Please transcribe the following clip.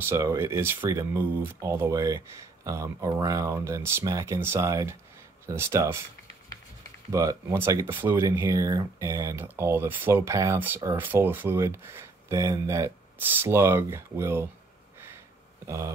So it is free to move all the way around and smack inside the stuff. But once I get the fluid in here and all the flow paths are full of fluid, then that slug will